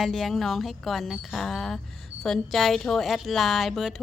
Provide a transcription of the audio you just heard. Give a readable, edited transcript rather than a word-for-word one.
เลี้ยงน้องให้ก่อนนะคะ สนใจโทร add ไลน์เบอร์โทร